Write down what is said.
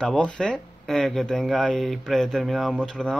Altavoces que tengáis predeterminado en vuestro ordenador.